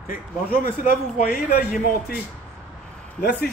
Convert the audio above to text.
Okay. Bonjour monsieur, là vous voyez, là, il est monté. Là, si